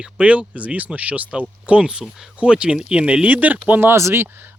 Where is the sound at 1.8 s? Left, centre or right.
Right.